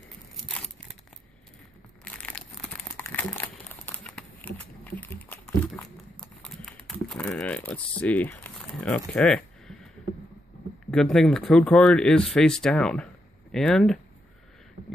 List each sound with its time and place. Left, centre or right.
2.0 s crumpling: centre
10.9 s speech: centre